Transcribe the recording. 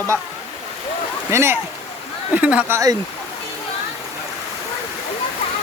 Ba? Nene. Nakain.